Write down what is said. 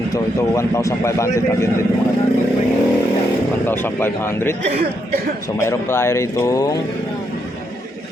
Ito 1,500 again dito, mga 1,500. So mayroon pa tayo rito.